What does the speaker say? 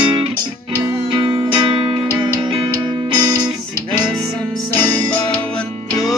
Sinasamsam bawat.